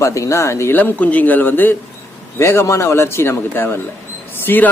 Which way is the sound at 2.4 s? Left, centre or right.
Left.